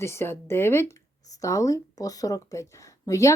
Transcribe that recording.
69, стали по 45. Ну, як